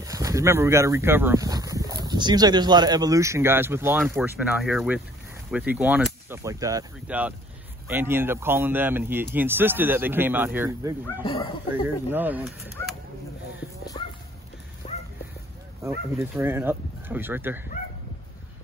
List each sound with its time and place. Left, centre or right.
0.0 s speech: centre
11.2 s speech: centre
12.1 s speech: centre
14.0 s dog: centre
14.8 s a sound: left
15.8 s speech: centre